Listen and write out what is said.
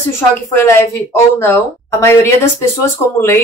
Se o choque foi leve ou não. A maioria das pessoas, como